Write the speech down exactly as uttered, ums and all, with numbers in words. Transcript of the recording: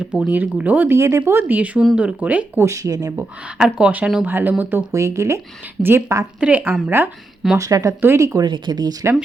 পনিরগুলোও দিয়ে দেব, দিয়ে সুন্দর করে কষিয়ে নেব। আর কষানো ভালো মতো হয়ে গেলে যে পাত্রে আমরা মশলাটা তৈরি করে রেখে দিয়েছিলাম।